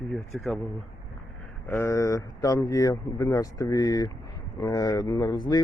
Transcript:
Є цікавого. Там є винарстві на розлив.